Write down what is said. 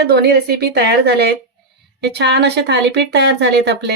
दोन्ही रेसिपी तयार झाल्या आहेत. हे छान असे थालीपीठ तयार झालेत आपले.